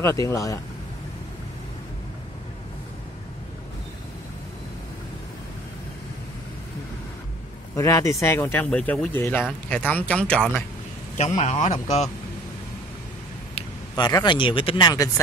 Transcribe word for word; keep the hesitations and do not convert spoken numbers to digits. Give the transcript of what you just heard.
Rất là tiện lợi ạ. Ngoài ra thì xe còn trang bị cho quý vị là hệ thống chống trộm này, chống mã hóa động cơ và rất là nhiều cái tính năng trên xe.